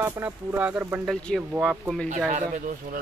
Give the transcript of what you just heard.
अपना पूरा अगर बंडल चाहिए वो आपको मिल जाएगा।